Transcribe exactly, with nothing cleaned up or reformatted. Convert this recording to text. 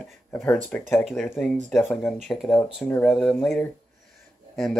I've heard spectacular things. Definitely gonna check it out sooner rather than later. And